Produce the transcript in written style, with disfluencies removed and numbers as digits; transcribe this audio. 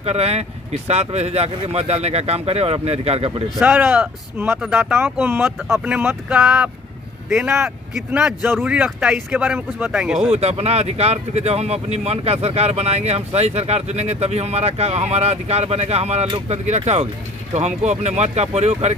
कर रहे हैं कि 7 बजे से जाकर के मत डालने का काम करें और अपने अधिकार का प्रयोग करें। सर, मतदाताओं को अपने मत का देना कितना जरूरी रखता है, इसके बारे में कुछ बताएंगे? बहुत अपना अधिकार, चूंकि जब हम अपनी मन का सरकार बनाएंगे, हम सही सरकार चुनेंगे, तभी हमारा अधिकार बनेगा, हमारा लोकतंत्र की रक्षा होगी। तो हमको अपने मत का प्रयोग करके।